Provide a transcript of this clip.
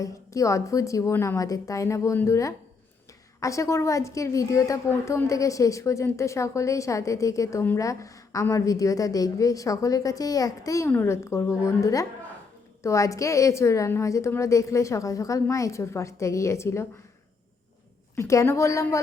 কি অদ্ভুত জীবন আমাদের, তাই না বন্ধুরা? আশা করবো আজকের ভিডিওটা প্রথম থেকে শেষ পর্যন্ত সকলেই সাথে থেকে তোমরা আমার ভিডিওটা দেখবে। সকলের কাছেই একটাই অনুরোধ করব বন্ধুরা। তো আজকে এঁচোড় রান্না হয়েছে, তোমরা দেখলে সকাল সকাল মা এঁচোড় পাড়তে গিয়েছিল। কেন বললাম বলো?